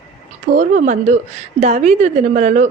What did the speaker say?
పూర్వమందు దావీదు దినములలో.